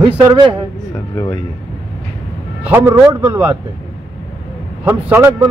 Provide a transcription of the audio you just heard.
वही सर्वे है, सर्वे वही है। हम रोड बनवाते हैं, हम सड़क।